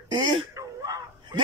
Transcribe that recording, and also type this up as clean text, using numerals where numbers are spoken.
Eh?